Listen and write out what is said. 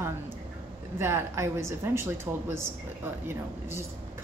That I was eventually told was, just